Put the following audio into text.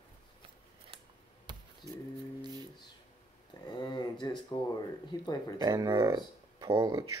Just, dang, just scored. He played for the And Timberwolves. Paul.